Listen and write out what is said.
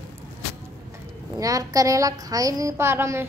यार करेला खा ही नहीं पा रहा मैं।